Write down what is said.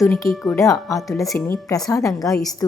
కూడా ఆ తులసిని ప్రసాదంగా ఇస్తూ.